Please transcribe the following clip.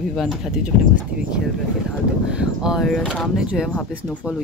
विवान दिखाती हूँ जो अपने मस्ती में खेल रहा है फिलहाल तो। और सामने जो है वहाँ पे स्नोफॉल हुई।